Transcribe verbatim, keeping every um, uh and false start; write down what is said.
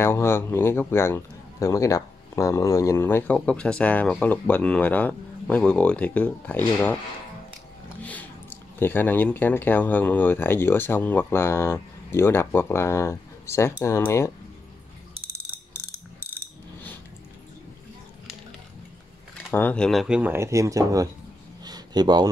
Cao hơn những cái góc gần. Thường mấy cái đập mà mọi người nhìn mấy khúc góc xa xa mà có lục bình ngoài đó, mấy bụi bụi thì cứ thảy vô đó thì khả năng dính cá nó cao hơn mọi người thảy giữa sông hoặc là giữa đập hoặc là sát mé. Đó, thì hôm nay khuyến mãi thêm cho mọi người. Thì bộ.